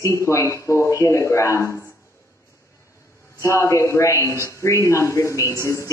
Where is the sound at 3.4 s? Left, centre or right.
Left.